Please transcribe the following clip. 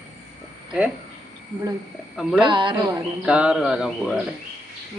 നമ്മൾ കാറ് വാങ്ങാൻ പോവാണ്.